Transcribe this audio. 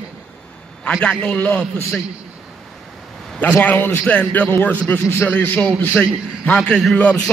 I got no love for Satan. That's why I don't understand devil worshipers who sell their soul to Satan. How can you love